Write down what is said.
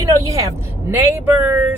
You have neighbors.